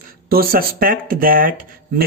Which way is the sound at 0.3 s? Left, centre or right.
Right.